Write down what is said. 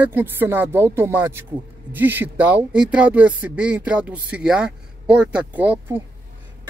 Ar-condicionado automático digital, entrada USB, entrada auxiliar, porta-copo.